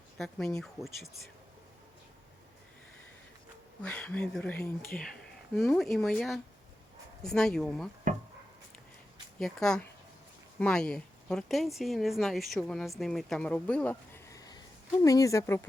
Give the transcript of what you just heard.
Так мені хочеться. Ой, мої дорогенькі. Ну і моя знайома, яка має гортензії, не знаю, що вона з ними там робила. Ну, мені запропонувала.